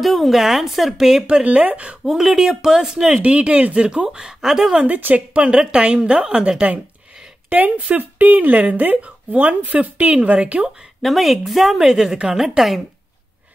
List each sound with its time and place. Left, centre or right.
0.0 s a woman's voice: centre
1.2 s speech: right
2.0 s speech: centre
3.3 s a woman's voice: right; by 4.7 s centre
4.7 s speech: right
5.3 s a woman's voice: right
7.4 s speech: right
8.2 s speech: right
11.0 s a woman's voice: centre